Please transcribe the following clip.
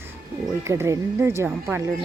ఇక్కడ రెండు జామ పండ్లు.